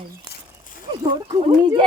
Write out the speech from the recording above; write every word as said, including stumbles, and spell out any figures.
নিজে।